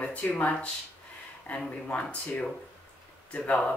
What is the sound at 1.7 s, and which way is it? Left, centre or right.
Speech, left.